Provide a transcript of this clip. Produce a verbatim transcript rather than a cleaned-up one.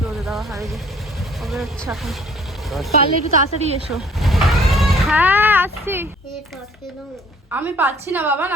রোদে দেওয়া হয়নি, ও বেরোচ্ছে এখন। পারলে একটু তাড়াতাড়ি এসো। হ্যাঁ, আসছি। আমি পারছি না বাবা।